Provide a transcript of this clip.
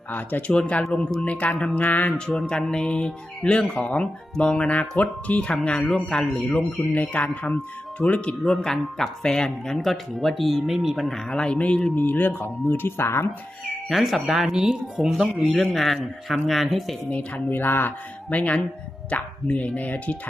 จะชวนกันลงทุนในการทำงาน ชวนกันในเรื่องของมองอนาคตที่ทำงานร่วมกัน หรือลงทุนในการทำธุรกิจร่วมกันกับแฟนงั้นก็ถือว่าดีไม่มีปัญหาอะไรไม่มีเรื่องของมือที่3งั้นสัปดาห์นี้คงต้องลุยเรื่องงานทำงานให้เสร็จในทันเวลา ไม่งั้นจะเหนื่อยในอาทิตย์